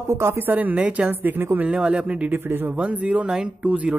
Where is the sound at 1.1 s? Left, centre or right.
Right.